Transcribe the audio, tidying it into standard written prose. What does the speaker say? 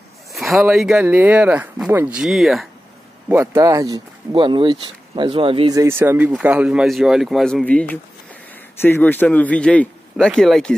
Fala aí, galera, bom dia, boa tarde, boa noite. Mais uma vez aí seu amigo Carlos Mazzioli com mais um vídeo. Vocês gostando do vídeo aí? Dá aquele like.